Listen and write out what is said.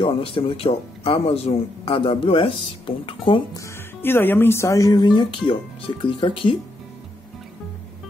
Ó, nós temos aqui, ó, amazonaws.com, e daí a mensagem vem aqui, ó. Você clica aqui.